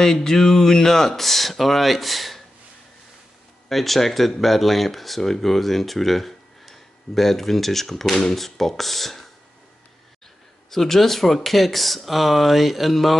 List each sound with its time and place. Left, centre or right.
0.0 s speech: centre
3.6 s speech: centre
10.7 s speech: centre